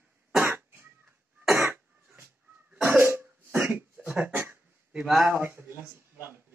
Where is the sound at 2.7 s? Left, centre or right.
Right.